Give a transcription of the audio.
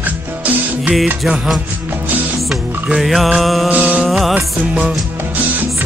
ये जहां सो गया आसमां।